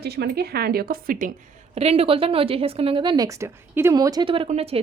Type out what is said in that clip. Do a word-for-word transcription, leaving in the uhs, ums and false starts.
వచ్చేసి మనకి హ్యాండ్ యొక్క ఫిట్టింగ్. రెండు కొలతలు నోట్ చేసేసుకున్నాం కదా. నెక్స్ట్ ఇది మోచేతి వరకు ఉన్న చేతి.